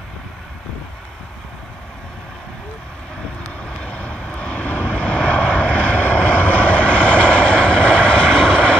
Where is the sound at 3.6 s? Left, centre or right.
Left.